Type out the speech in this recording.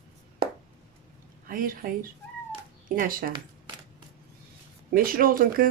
Hayır hayır. İn aşağı. Meşhur oldun kız.